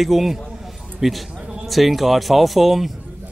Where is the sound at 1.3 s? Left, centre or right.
Right.